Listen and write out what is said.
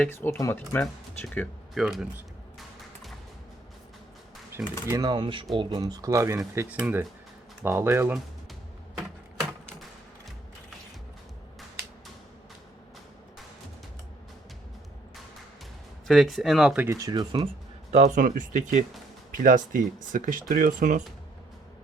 Flex otomatikmen çıkıyor. Gördüğünüz gibi. Şimdi yeni almış olduğumuz klavyenin flexini de bağlayalım. Flex'i en alta geçiriyorsunuz. Daha sonra üstteki plastiği sıkıştırıyorsunuz.